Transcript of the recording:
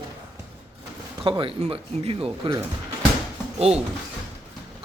가봐, 임마, 움직여. 그래. 오우.